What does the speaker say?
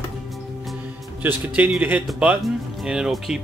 Just continue to hit the button and it'll keep